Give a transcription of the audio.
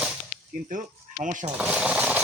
কিন্তু সমস্যা হবে।